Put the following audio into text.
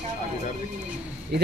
आप इधर।